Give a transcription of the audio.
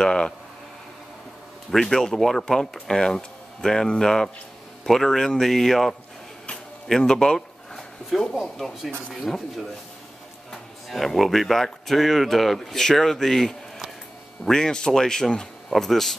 Rebuild the water pump and then put her in the boat. The fuel pump don't seem to be leaking today. And we'll be back to you to share the reinstallation of this